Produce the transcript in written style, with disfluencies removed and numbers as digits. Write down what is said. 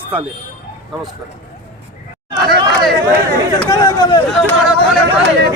স্থানে। নমস্কার।